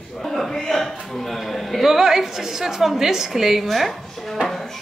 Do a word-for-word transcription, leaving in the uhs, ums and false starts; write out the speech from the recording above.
Ik wil wel eventjes een soort van disclaimer.